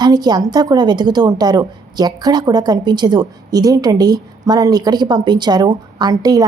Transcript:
దానికి అంతా కూడా వెతుకుతూ ఉంటారు. ఎక్కడా కూడా కనిపించదు. ఇదేంటండి మనల్ని ఇక్కడికి పంపించారు అంటే ఇలా.